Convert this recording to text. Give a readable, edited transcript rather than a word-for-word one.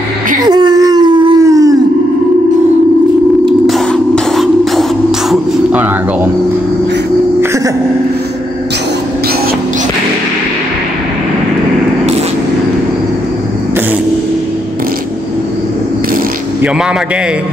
I'm an iron golem. Your mama gay.